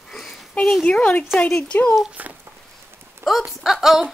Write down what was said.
I think you're all excited too. Oops, uh-oh.